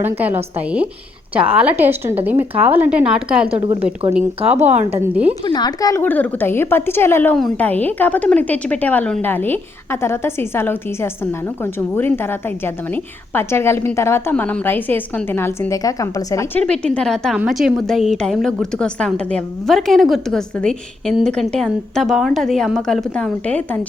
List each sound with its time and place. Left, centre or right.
0.0 s a woman's voice: centre
3.5 s a woman's voice: right
4.9 s a woman's voice: centre
5.5 s a woman's voice: centre